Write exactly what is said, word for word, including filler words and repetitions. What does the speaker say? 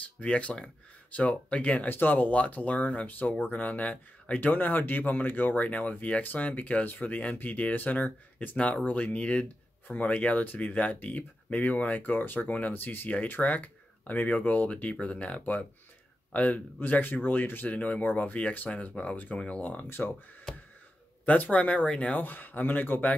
V X LAN. So again, I still have a lot to learn. I'm still working on that. I don't know how deep I'm gonna go right now with V X LAN because for the N P data center, it's not really needed from what I gather to be that deep. Maybe when I go start going down the C C I E track, maybe I'll go a little bit deeper than that. But I was actually really interested in knowing more about V X LAN as I was going along. So that's where I'm at right now. I'm gonna go back.